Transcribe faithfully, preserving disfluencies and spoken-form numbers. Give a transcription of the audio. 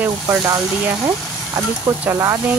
ऊपर डाल दिया है। अब इसको चला देंगे।